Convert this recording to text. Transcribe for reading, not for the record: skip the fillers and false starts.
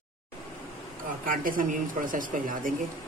और कांटे से हम यूँ थोड़ा सा इसको हिला देंगे।